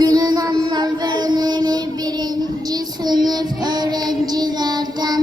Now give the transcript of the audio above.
Günün anlam ve önemi birinci sınıf öğrencilerden.